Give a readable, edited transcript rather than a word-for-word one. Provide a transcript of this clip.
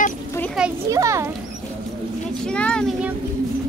Приходила, начинала меня.